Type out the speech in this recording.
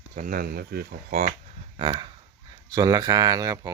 ส่วนนั้นก็คือเขาค้อ ส่วนราคานะครับของ